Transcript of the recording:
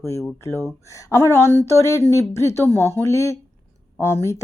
হয়ে উঠল। আমার অন্তরের নিভৃত মহলে অমিত।